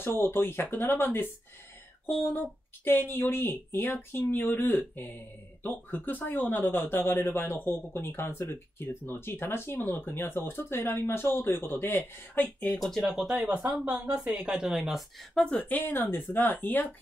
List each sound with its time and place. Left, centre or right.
0.0 s speech: left
12.8 s speech: centre
14.1 s a woman's voice: centre
14.8 s speech: centre
15.3 s speech: centre